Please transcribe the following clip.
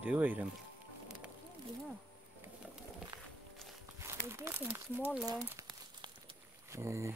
Do eat them. Yeah. They're getting smaller. Yeah.